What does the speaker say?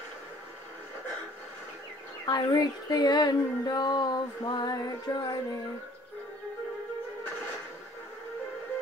I reached the end of my journey.